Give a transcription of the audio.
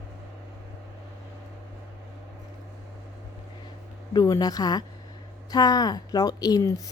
ดูนะคะ ถ้าล็อกอิน